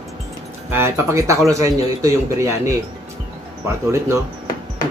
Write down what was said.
Ay, papakita ko lang sa inyo, ito yung biryani. Ulit, no?